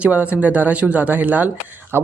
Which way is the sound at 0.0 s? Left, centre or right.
Right.